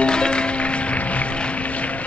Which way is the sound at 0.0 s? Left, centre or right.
Centre.